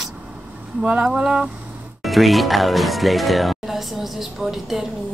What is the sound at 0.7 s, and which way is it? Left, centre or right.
Speech, centre.